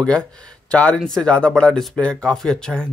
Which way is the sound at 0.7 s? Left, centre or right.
Centre.